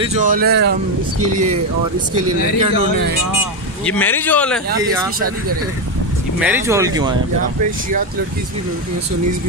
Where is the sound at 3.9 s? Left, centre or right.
Centre.